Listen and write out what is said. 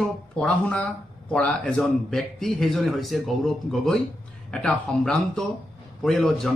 পঢ়া শুনা কৰা এজন ব্যক্তি, সেইজনে হৈছে গৌৰৱ গগৈ। এটা সম্ভ্ৰান্ত পৰিয়ালত।